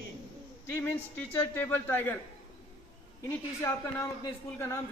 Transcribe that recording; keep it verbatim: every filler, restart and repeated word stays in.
T means teacher table tiger. इन्हीं T से आपका नाम, अपने स्कूल का नाम।